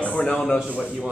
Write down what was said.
Cornell knows what he wants.